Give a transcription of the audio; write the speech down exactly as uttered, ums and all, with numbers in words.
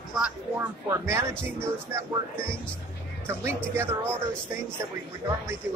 Platform for managing those network things, to link together all those things that we would normally do.